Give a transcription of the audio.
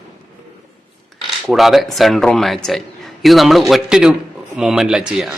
കൂടാതെ സെൻറ്ററും മാച്ചായി. ഇത് നമ്മൾ ഒറ്റൊരു മൂവ്മെൻറ്റിലാണ് ചെയ്യുക.